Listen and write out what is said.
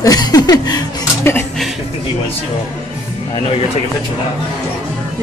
He was, you know, I know you're gonna take a picture of that.